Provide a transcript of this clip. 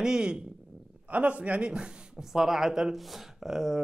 يعني أنا يعني صراحة.